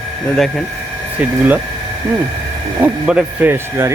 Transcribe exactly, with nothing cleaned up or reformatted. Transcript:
দেখেন সিটগুলো, হুম, একবারে ফ্রেশ গাড়ি।